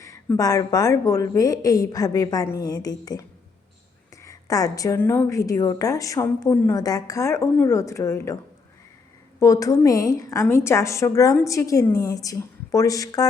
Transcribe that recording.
বারবার বলবে এইভাবে বানিয়ে দিতে। তার জন্য ভিডিওটা সম্পূর্ণ দেখার অনুরোধ রইল। প্রথমে আমি 400 গ্রাম চিকেন নিয়েছি, পরিষ্কার।